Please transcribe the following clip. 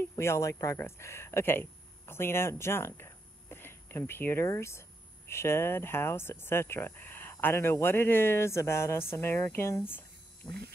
We all like progress. Okay, clean out junk. Computers, shed, house, etc. I don't know what it is about us Americans.